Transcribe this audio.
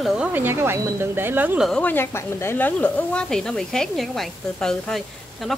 Lửa thôi nha các bạn, mình đừng để lớn lửa quá nha các bạn, mình để lớn lửa quá thì nó bị khét nha các bạn. Từ từ thôi cho nó.